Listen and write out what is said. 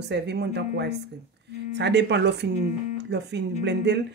Sèvi moun tankou ice cream. Sa depan lè w fin blende l.